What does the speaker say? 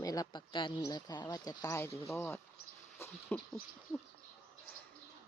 ไม่รับประกันนะคะ ว่าจะตายหรือรอด